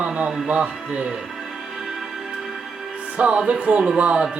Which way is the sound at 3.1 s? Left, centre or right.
Right.